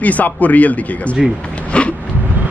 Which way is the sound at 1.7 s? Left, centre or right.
Left.